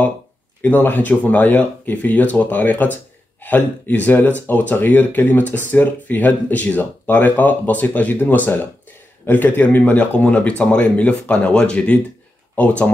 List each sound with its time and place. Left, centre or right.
0.6 s speech: left